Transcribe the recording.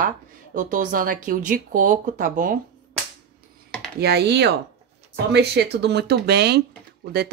Eu tô usando aqui o de coco, tá bom? E aí, ó, só mexer tudo muito bem. O detergente.